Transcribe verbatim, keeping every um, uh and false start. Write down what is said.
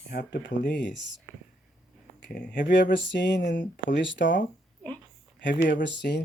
Help the police. Okay. Have you ever seen a police dog? Yes. Have you ever seen?